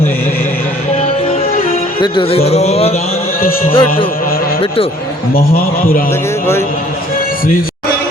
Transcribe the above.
বিট্টু দেখি তো বাবা। সর্ববেদান্ত বিট্টু বিট্টু মহাপুরাণ দেখি ভাই। শ্রী।